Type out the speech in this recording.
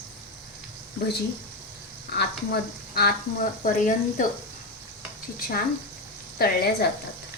भजी आतपर्यंत छान तळल्या जातात.